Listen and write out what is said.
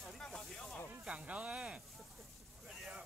你共乡的。